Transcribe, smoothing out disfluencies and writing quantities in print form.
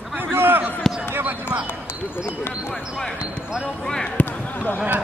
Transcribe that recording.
Лево, Дима.